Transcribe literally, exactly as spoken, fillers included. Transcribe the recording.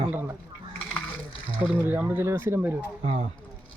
പന്ത്രണ്ട് കൊടുങ്ങല്ലൂർ അമ്പലത്തിലൊക്കെ സ്ഥിരം വരും. ആ.